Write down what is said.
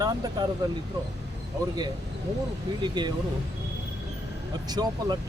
ಅಂಧಕಾರದಲ್ಲಿದ್ದರು ಅವರಿಗೆ ಮೂರು ಪೀಳಿಗೆಯವರು ಲಕ್ಷೋಪಲಕ್ಷ.